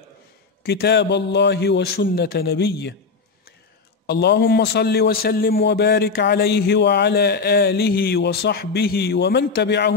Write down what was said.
كتاب الله وسنة نبيه. اللهم صل وسلم وبارك عليه وعلى آله وصحبه ومن تبعهم.